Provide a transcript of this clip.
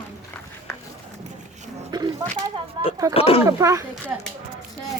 Kapa kapa.